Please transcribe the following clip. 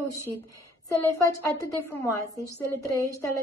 Reușit să le faci atât de frumoase și să le trăiești.